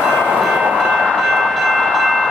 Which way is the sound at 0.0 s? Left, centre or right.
Centre.